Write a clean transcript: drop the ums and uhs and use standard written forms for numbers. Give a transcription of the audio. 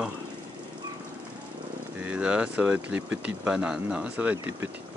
Et là, ça va être les petites bananes, hein. Ça va être des petites